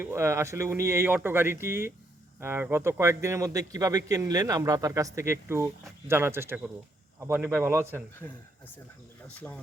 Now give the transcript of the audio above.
আসলে উনি এই অটো গাড়িটি গত কয়েকদিনের মধ্যে কিভাবে কিনলেন আমরা তার কাছ থেকে একটু জানার চেষ্টা করব। আবু হানিফ ভাই, ভালো আছেন? হ্যাঁ, আছি আলহামদুলিল্লাহ। আসসালামু।